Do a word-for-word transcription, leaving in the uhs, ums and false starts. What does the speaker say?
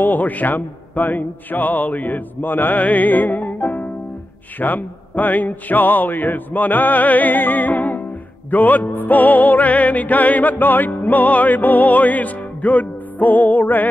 Champagne Charlie is my name. Champagne Charlie is my name. Good for any game at night, my boys. Good for